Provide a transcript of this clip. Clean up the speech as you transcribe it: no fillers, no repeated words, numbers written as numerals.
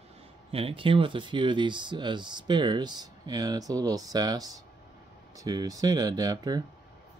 And it came with a few of these as spares, and it's a little SAS to SATA adapter.